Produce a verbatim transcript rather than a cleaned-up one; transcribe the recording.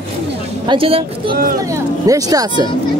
Qanchadan? Nechtasi?